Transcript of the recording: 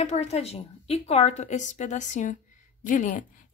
Apertadinho. E corto esse pedacinho de linha.